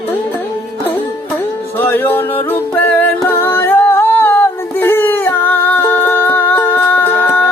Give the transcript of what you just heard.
শয়ন রূপে নয়ন দিয়া।